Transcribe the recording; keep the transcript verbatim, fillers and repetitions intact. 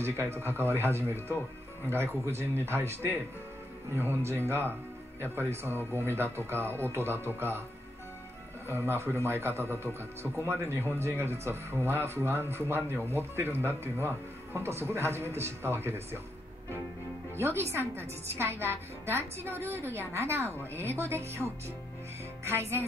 自治会と関わり始めると、外国人に対して日本人がやっぱりそのゴミだとか音だとか、まあ振る舞い方だとか、そこまで日本人が実は不満不安不満に思ってるんだっていうのは、本当はそこで初めて知ったわけですよ。ヨギさんと自治会は団地のルールやマナーを英語で表記。改善。